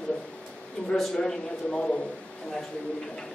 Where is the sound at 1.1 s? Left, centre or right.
Centre.